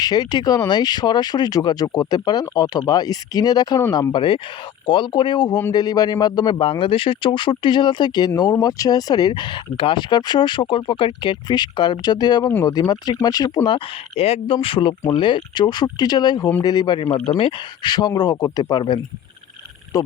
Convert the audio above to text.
সেই ঠিকানায় সরাসরি যোগাযোগ করতে পারেন অথবা স্ক্রিনে দেখানো নাম্বারে কল করেও হোম ডেলিভারির মাধ্যমে বাংলাদেশের 64 জেলা থেকে নূর মৎস্য হ্যাচারির ঘাস কার্প সহ সকল প্রকার ক্যাটফিশ, কার্প জাতীয় এবং নদীমাতৃক মাছের পোনা একদম সুলভ মূল্যে 64 জেলায় হোম ডেলিভারির মাধ্যমে সংগ্রহ করতে পারবেন। তো।